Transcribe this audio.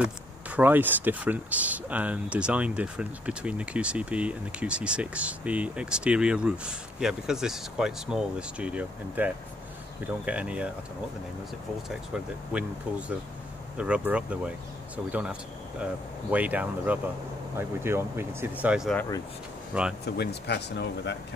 The price difference and design difference between the QCB and the QC6, the exterior roof. Yeah, because this is quite small, this studio, in depth, we don't get any, I don't know what the name is, it vortex, where the wind pulls the rubber up the way. So we don't have to weigh down the rubber like we do on, we can see the size of that roof. Right. The wind's passing over that.